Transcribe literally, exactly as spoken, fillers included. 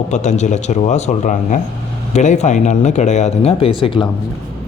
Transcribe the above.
முப்பத்தஞ்சு லட்ச ரூபா சொல்கிறாங்க. விலை ஃபைனல்னு கிடையாதுங்க, பேசிக்கலாமுங்க.